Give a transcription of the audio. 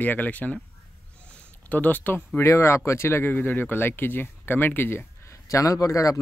बढ़िया कलेक्शन है। तो दोस्तों वीडियो अगर आपको अच्छी लगेगी तो वीडियो को लाइक कीजिए, कमेंट कीजिए। चैनल पर अगर आप।